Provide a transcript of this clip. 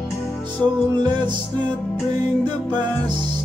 So let's not bring the past.